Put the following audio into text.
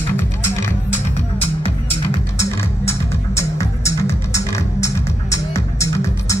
(no speech)